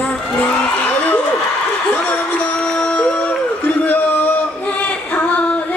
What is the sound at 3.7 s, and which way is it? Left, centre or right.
Singing, left.